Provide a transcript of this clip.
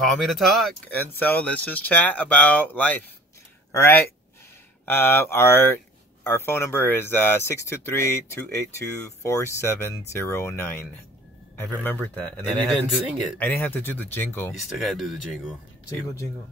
Call me to talk. And so let's just chat about life. All right. Our phone number is 623-282-4709. I remembered that. And you didn't sing it. I didn't have to do the jingle. You still got to do the jingle. Jingle, jingle.